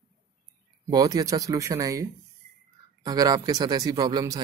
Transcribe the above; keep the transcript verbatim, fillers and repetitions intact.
बहुत ही अच्छा सोल्यूशन है ये। अगर आपके साथ ऐसी प्रॉब्लम्स।